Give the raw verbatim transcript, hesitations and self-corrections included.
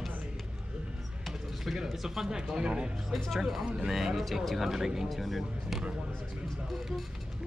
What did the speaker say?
It's a fun deck. Sure. And then you take two hundred, I gain two hundred.